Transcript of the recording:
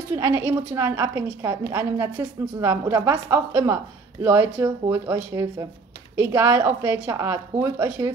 Du in einer emotionalen Abhängigkeit mit einem Narzissten zusammen oder was auch immer. Leute, holt euch Hilfe. Egal auf welche Art, holt euch Hilfe.